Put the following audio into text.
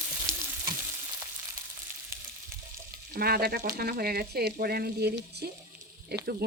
আমার আদাটা কষানো হয়ে গেছে। এরপরে আমি দিয়ে দিচ্ছি একটু।